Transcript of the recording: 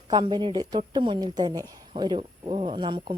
കമ്പനിയുടെ തൊട്ട് മുന്നിൽ തന്നെ ഒരു നമുക്ക്.